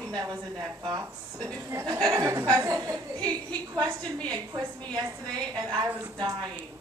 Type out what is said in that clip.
That was in that box. Because he questioned me and quizzed me yesterday, and I was dying.